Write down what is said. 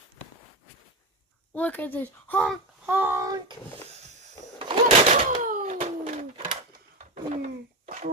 Look at this. Honk, honk. Whoa.